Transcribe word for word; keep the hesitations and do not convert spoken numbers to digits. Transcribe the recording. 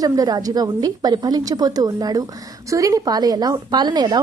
రాజుగా ఉండి పరిపాలించబోతూ ఉన్నాడు. సూర్యుని పాల ఎలా పాలన ఎలా?